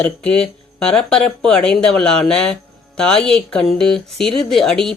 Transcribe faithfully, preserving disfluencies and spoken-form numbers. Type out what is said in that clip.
பரபரப்பு அடைந்தவளான தாயைக் கண்டு சிறிது அடி.